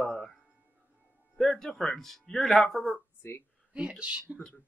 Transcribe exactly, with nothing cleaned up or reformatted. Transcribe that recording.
They're different. You're not from. See? Bitch.